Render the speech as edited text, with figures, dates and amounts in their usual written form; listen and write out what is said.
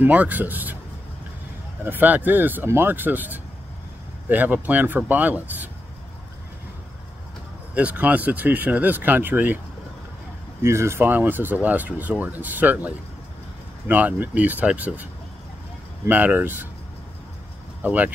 Marxist. And the fact is, a Marxist, they have a plan for violence. This Constitution of this country uses violence as a last resort, and certainly not in these types of matters, election.